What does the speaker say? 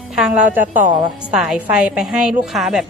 ทางเราจะต่อสายไฟไปให้ลูกค้าแบบ